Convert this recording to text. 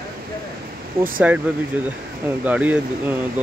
उस साइड पे भी जो गाड़ी है दो।